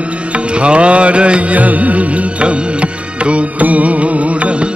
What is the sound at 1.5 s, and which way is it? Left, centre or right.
Music, right.